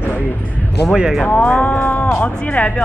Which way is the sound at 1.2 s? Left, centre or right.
Left.